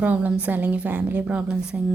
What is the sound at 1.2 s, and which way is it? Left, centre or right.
Speech, right.